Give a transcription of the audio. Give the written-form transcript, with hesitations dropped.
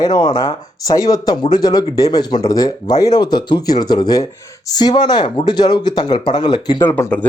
வைணவானா சைவத்தை முடிஞ்ச அளவுக்கு டேமேஜ் பண்ணுறது, வைணவத்தை தூக்கி நிறுத்துறது, சிவனை முடிஞ்ச அளவுக்கு தங்கள் படங்களை கிண்டல் பண்ணுறது.